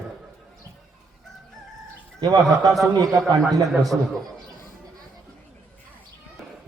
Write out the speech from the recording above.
तेव्हा हताश होऊन एका पानठेल्यात बसलो.